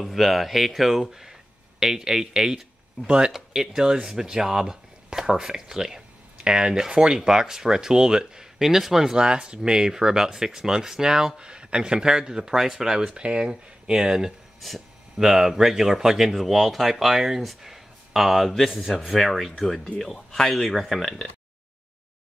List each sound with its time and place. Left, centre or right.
0.0 s speech: centre
13.1 s speech: right; by 21.3 s centre